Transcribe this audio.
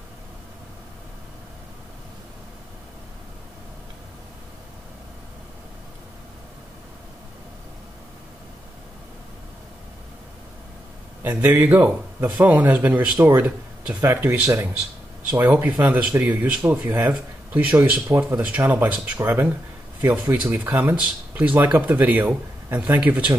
And there you go. The phone has been restored to factory settings. So I hope you found this video useful. If you have, please show your support for this channel by subscribing. Feel free to leave comments. Please like up the video, and thank you for tuning in.